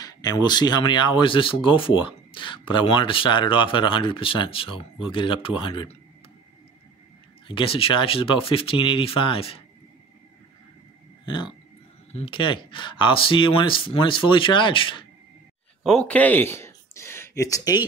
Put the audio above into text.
And we'll see how many hours this will go for. But I wanted to start it off at 100%, so we'll get it up to 100. I guess it charges about $15.85. Yeah. Okay. I'll see you when it's fully charged. Okay. It's 8.